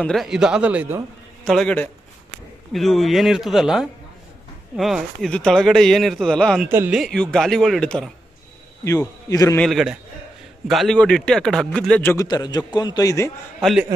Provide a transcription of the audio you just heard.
ಅಂದರೆ ಇದಾದಲ್ಲ, ಇದು ತಳಗಡೆ ಇದು ಏನಿರ್ತದಲ್ಲ, ಇದು ತಳಗಡೆ ಏನಿರ್ತದಲ್ಲ ಅಂತಲ್ಲಿ ಇವು ಗಾಲಿಗಳು ಇಡ್ತಾರೆ. ಇವು ಇದ್ರ ಮೇಲ್ಗಡೆ ಗಾಲಿಗಳು ಇಟ್ಟು ಆ ಕಡೆ ಹಗ್ಗದ್ಲೆ ಜಗ್ಗುತ್ತಾರೆ. ಜಕ್ಕೊಂತ ಒಯ್ದು ಅಲ್ಲಿ.